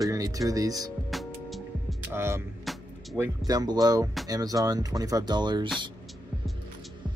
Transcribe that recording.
You're gonna need two of these. Link down below, Amazon, $25.